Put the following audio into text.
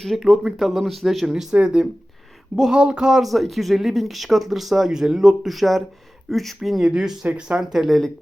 Lot miktarlarını sizler için listeledim. Bu halka arza 250 bin kişi katılırsa 150 lot düşer. 3780 TL'lik.